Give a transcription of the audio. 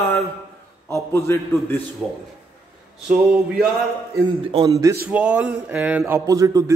Are opposite to this wall. So we are on this wall, and opposite to this.